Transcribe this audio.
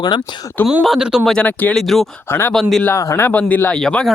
ಹೋಗೋಣ. ತುಂಬ ಅಂದರೆ ತುಂಬ ಜನ ಕೇಳಿದ್ರು, ಹಣ ಬಂದಿಲ್ಲ, ಹಣ ಬಂದಿಲ್ಲ, ಯಾವಾಗ.